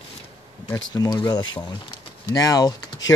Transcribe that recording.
That's the Motorola phone. Now, here.